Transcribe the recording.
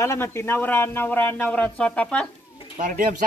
मला म्हणते नवरा नवरा नवरा, स्वतः पा.